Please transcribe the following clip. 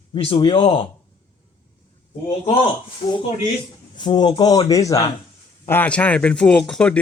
Vesuvio Fuoco Disc Fuoco Disc เหรอ ใช่เป็น Fuoco.